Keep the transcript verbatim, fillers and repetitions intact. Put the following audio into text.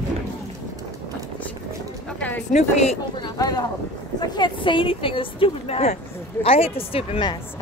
Okay. Snoopy. I know. I can't say anything. This stupid mask. I hate the stupid mask.